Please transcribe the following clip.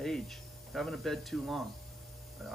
Age, having a bed too long.